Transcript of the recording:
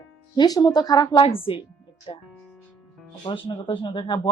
সেই সময় তো খারাপ লাগছে একটা অপারেশনের কথা শুনে দেখা।